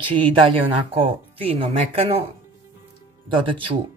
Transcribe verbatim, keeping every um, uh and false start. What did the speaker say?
Znači i dalje onako fino mekano. Dodat ću